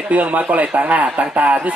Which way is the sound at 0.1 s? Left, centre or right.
Right.